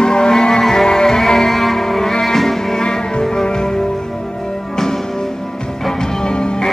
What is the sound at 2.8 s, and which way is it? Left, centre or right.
Music, centre.